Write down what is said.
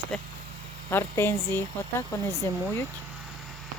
Гортензії, отак вони зимують.